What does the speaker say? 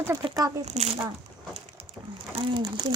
팩 하겠습니다. 아니, 20.